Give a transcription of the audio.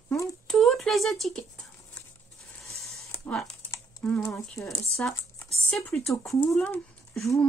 Donc, toutes les étiquettes. Voilà. Donc ça, c'est plutôt cool. Je vous